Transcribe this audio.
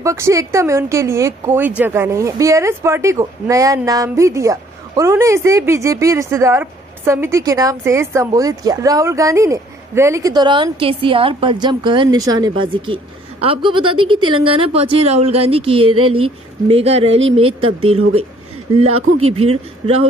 विपक्षी एकता में उनके लिए कोई जगह नहीं है। बीआरएस पार्टी को नया नाम भी दिया। उन्होंने इसे बीजेपी रिश्तेदार समिति के नाम से संबोधित किया। राहुल गांधी ने रैली के दौरान केसीआर पर जमकर निशानेबाजी की। आपको बता दें कि तेलंगाना पहुंचे राहुल गांधी की ये rally mega rally में तब्दील हो गई। लाखों की भीड़ राहुल।